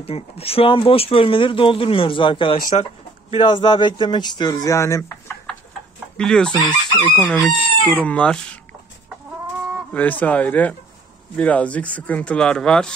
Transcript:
Şu an boş bölmeleri doldurmuyoruz arkadaşlar. Biraz daha beklemek istiyoruz. Yani biliyorsunuz ekonomik durumlar vesaire, birazcık sıkıntılar var.